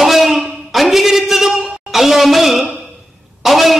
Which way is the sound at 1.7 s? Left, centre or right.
Centre.